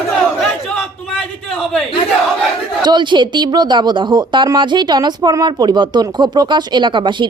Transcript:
এই জবাব তোমায় দিতে হবে। চলছে তীব্র দাবদাহ, তার মাঝেই ট্রান্সফরমার পরিবর্তন, ক্ষোভ প্রকাশ এলাকাবাসীর।